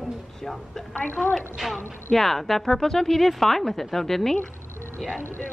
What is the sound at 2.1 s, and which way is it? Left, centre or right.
Speech, centre.